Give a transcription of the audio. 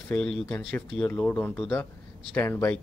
Fail, you can shift your load onto the standby.